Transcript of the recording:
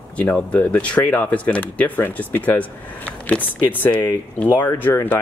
You know, the trade-off is going to be different just because it's a larger in